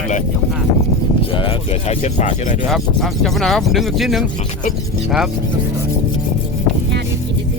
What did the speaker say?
เลย เสือใช้เช็ดปากเช็ดอะไรด้วย ครับเอาจับมาหน่อยครับดึงอีกชิ้นหนึ่ง ครับ ย่าได้กินได้